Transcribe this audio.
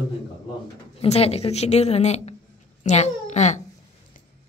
Ntxhais, koj khib dwb los ne. Nyam.